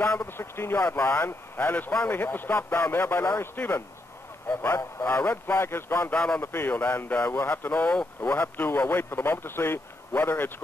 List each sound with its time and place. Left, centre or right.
0.0 s speech: left
6.1 s a man's voice: centre
6.4 s speech: left